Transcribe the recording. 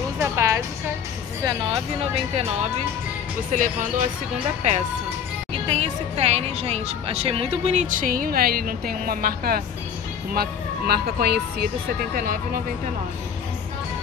Blusa básica, R$19,99, você levando a segunda peça. E tem esse tênis, gente, achei muito bonitinho, né? Ele não tem uma marca conhecida, R$ 79,99.